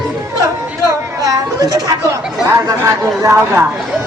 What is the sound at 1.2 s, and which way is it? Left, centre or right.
Speech, right.